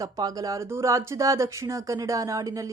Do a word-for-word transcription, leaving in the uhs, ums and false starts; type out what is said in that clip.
ತಪ್ಪಾಗಲಾರದು. ರಾಜ್ಯದ ದಕ್ಷಿಣ ಕನ್ನಡ ನಾಡಿನಲ್ಲಿ.